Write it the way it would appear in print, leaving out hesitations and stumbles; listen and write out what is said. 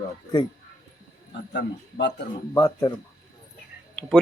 कही। 72 में, 72 में। 72 में।